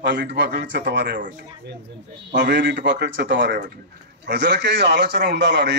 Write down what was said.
వాళ్ళ ఇంటి పక్కకు చెత్త వారేవాటి, మా వేరింటి పక్కకు చెత్త వారేవాటి. ప్రజలకే ఇది ఆలోచన ఉండాలి. ఆడ.